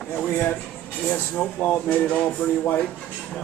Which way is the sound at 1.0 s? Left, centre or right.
Left.